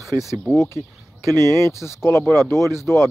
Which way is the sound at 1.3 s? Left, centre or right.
Right.